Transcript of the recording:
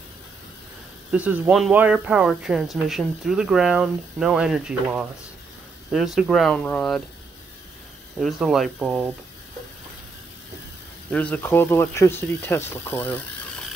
This is one wire power transmission through the ground, no energy loss. There's the ground rod. There's the light bulb. There's the cold electricity Tesla coil.